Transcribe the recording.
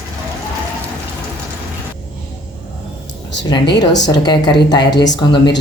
చూడండి, ఈరోజు సొరకాయ కర్రీ తయారు చేసుకోగా మీరు.